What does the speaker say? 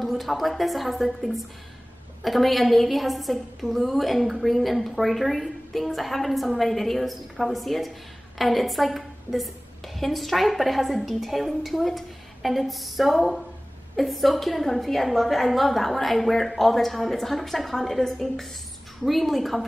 Blue top like this. It has like these, like I mean, a navy has this like blue and green embroidery things. I have it in some of my videos, you can probably see it. And it's like this pinstripe, but it has a detailing to it, and it's so cute and comfy. I love it. I love that one. I wear it all the time. It's 100% cotton. It is extremely comfortable.